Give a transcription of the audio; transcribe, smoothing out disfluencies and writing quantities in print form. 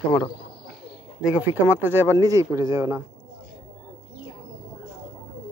মারো, দেখো ফিক্কা মারতে যায় আবার নিজেই পড়ে যাও না।